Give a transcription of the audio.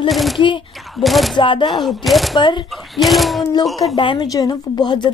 मतलब इनकी बहुत ज़्यादा होती है, पर ये लोग उन लोग का डैमेज जो है ना वो बहुत ज़्यादा।